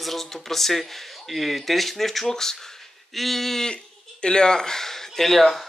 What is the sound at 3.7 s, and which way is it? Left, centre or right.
Speech, left.